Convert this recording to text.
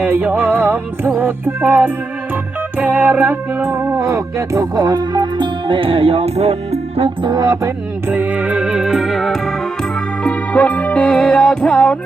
ยอมสุดทน แกรักลูกแกทุกคน แม่ยอมทนทุกตัวเป็นเกลียว คนเดียวเท่า